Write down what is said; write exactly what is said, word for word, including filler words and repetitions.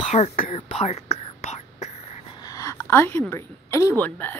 Parker, Parker, Parker. I can bring anyone back.